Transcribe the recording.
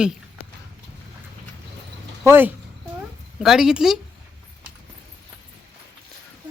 होय, गाडी घेतली.